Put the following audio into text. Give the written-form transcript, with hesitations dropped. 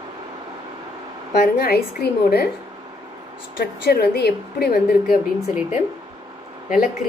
பாருங்கள், ஐஸ்கிரீமோட ஸ்ட்ரக்சர் வந்து எப்படி வந்திருக்கு அப்படின்னு சொல்லிட்டு நல்லா.